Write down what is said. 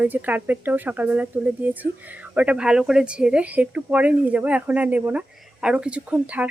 ওই যে কার্পেটটাও সকালবেলা তুলে দিয়েছি, ওটা ভালো করে ঝেড়ে একটু পরে নিয়ে যাবো, এখন আর নেবো না, আরও কিছুক্ষণ থাক।